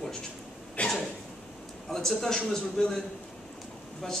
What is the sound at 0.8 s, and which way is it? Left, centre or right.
Cough, left.